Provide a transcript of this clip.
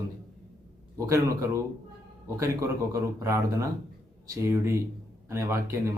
ఒకరినొకరు, ఒకరి కొరకు ఒకరు ప్రార్థన చేయుడి అనే వాక్యాన్ని.